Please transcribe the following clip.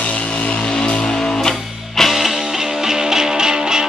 (no speech)